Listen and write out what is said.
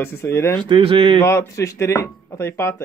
Jestli se 1, 4, 2, 3, 4 a tady pátý.